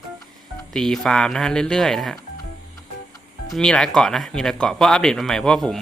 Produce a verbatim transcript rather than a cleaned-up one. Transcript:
ตีฟาร์มนะฮะเรื่อยๆนะฮะ มีหลายเกาะนะ มีหลายเกาะเพราะอัปเดตมาใหม่เพราะผม